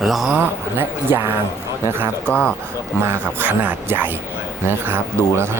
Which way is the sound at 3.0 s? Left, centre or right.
Right.